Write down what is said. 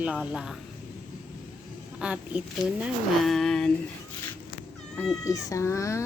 Lola. At ito naman ang isang